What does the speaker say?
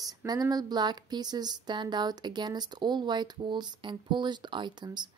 Minimal black pieces stand out against all white walls and polished items.